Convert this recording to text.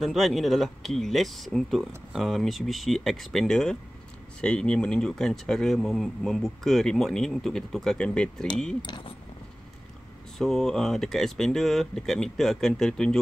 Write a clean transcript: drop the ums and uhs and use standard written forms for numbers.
Tuan-tuan, ini adalah keyless untuk Mitsubishi Xpander. Saya ingin menunjukkan cara membuka remote ni untuk kita tukarkan bateri. So dekat Xpander, dekat meter akan tertunjuk.